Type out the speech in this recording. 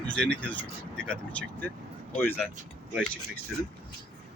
Üzerindeki yazı çok dikkatimi çekti. O yüzden burayı çekmek istedim.